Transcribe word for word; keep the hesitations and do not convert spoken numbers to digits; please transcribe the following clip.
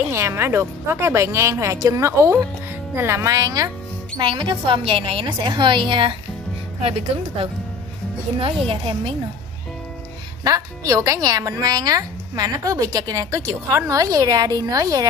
Nhà mà được có cái bề ngang thôi à, chân nó uốn nên là mang á, mang mấy cái form giày này nó sẽ hơi hơi bị cứng. Từ từ để chỉ nới dây ra thêm miếng nữa. Đó, ví dụ cả nhà mình mang á mà nó cứ bị chật này nè, cứ chịu khó nới dây ra đi, nới dây ra.